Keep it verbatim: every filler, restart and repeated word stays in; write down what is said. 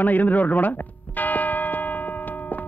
இருந்துட்டு வரட்டுமாடா?